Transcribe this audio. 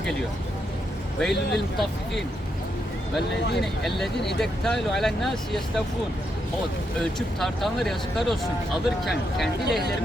Geliyor. Veylül lil mutaffifin. Vellezine ellezine idektalu alen nasi yestevfun. O ölçüp tartanlar yazıklar olsun. Alırken kendi lehlerine.